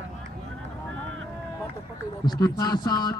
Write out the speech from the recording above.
इसके पास।